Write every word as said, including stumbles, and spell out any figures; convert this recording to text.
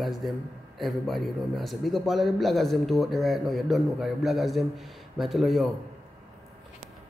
Them, everybody, you know me. I say big up all of the bloggers them to out there right now. You don't know, 'cause the bloggers them, I tell you, yo.